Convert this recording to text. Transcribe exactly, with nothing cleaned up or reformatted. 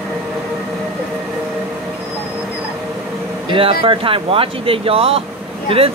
This is our first time watching this, y'all. Yeah. This is.